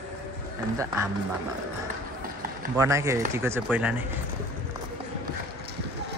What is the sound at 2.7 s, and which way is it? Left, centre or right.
Speech, centre.